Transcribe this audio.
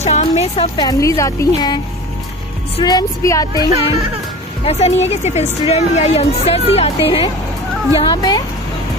शाम में सब फैमिलीज आती हैं, स्टूडेंट्स भी आते हैं। ऐसा नहीं है कि सिर्फ स्टूडेंट या यंगस्टर्स ही आते हैं यहाँ पे।